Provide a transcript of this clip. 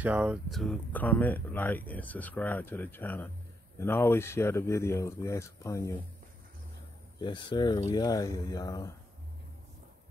Y'all to comment, like, and subscribe to the channel. And always share the videos we ask upon you. Yes, sir. We out here, y'all.